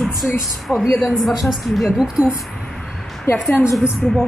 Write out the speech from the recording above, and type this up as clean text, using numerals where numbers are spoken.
Przyjść pod jeden z warszawskich wiaduktów, jak ten, żeby spróbować.